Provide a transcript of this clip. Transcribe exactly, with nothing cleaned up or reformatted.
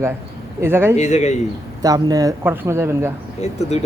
এই জায়গায়? এই জায়গায়। তা আপনি কটার সময় যাবেন গা? এই তো দুইটা।